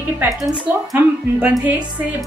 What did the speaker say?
के पैटर्न्स को हम बंधेज से